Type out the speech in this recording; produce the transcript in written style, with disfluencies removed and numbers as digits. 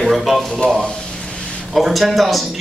Were above the law. Over 10,000